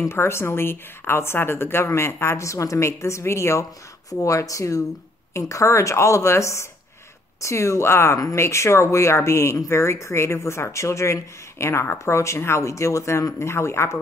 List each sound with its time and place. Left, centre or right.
0.1 s speech: left